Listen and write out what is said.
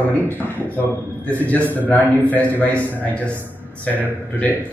Harmony. So this is just the brand new fresh device I just set up today.